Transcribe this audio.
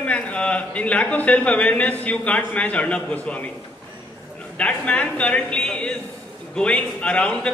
Man, in lack of self-awareness, you can't match Arnab Goswami. That man currently is going around the